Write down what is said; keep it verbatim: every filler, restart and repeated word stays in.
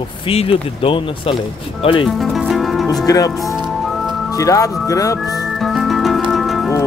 O filho de Dona Salete. Olha aí, os grampos. Tirados os grampos. O